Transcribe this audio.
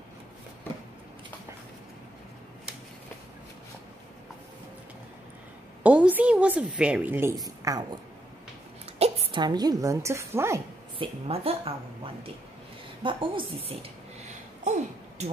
Ozzy was a very lazy owl. "It's time you learn to fly," said Mother Owl one day. But Ozzy said, "Oh, do